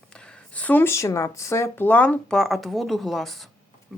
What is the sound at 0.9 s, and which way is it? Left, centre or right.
Speech, left.